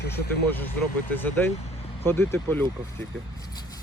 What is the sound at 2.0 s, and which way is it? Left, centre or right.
Speech, centre.